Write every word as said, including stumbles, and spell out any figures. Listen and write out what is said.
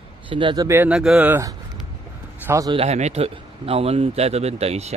现在这边那个潮水的还没退，那我们在这边等一下。